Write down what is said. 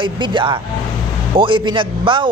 Ay bid'a o ipinagbawal.